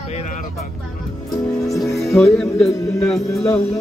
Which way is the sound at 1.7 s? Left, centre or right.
Centre.